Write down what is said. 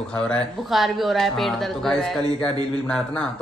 बुखार हो रहा है, बुखार भी हो रहा है, पेट दर्द तो गाइस कल ये क्या रील वील बना रहा था ना, तो।